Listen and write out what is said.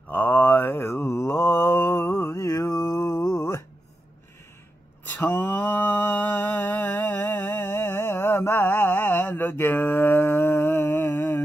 I love you time and again.